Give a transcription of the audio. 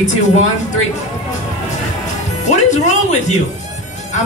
2, 1, 3. What is wrong with you? I'm